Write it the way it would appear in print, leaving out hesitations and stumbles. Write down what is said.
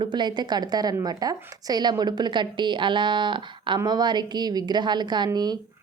ముడుపులు అయితే కడతారనమాట. సో ఇలా ముడుపులు కట్టి అలా అమ్మవారికి విగ్రహాలు కానీ.